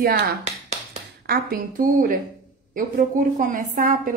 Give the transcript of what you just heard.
A pintura, eu procuro começar pela